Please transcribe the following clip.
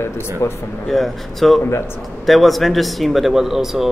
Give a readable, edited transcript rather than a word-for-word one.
The spot from that. There was Vandersteen, but there was also